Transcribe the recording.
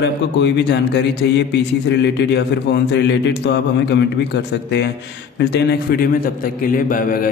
आपको कोई भी जानकारी चाहिए पीसी से रिलेटेड या फिर फ़ोन से रिलेटेड तो आप हमें कमेंट भी कर सकते हैं। मिलते हैं नेक्स्ट वीडियो में, तब तक के लिए बाय बाय।